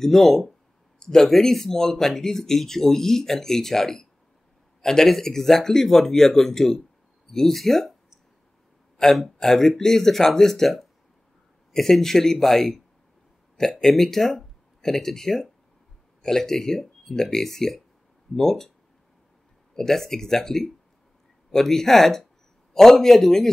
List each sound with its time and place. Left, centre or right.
0.0 s speech: centre
8.9 s speech: centre
19.7 s speech: centre